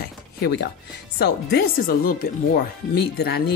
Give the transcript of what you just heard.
Here we go. So this is a little bit more meat than I need.